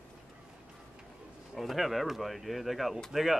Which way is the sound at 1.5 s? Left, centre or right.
Centre.